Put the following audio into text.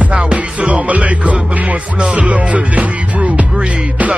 How we Salam alaikum. To the Muslim, to the Hebrew, greed, lust.